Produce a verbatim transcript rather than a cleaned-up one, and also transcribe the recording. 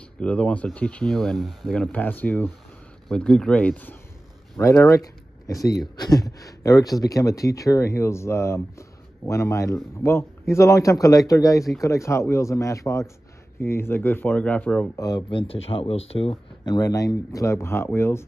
They're the ones that are teaching you, and they're gonna pass you with good grades. Right, Eric? I see you. Eric just became a teacher, and he was um, one of my, well, he's a longtime collector, guys. He collects Hot Wheels and Matchbox. He's a good photographer of, of vintage Hot Wheels too, and Redline Club Hot Wheels.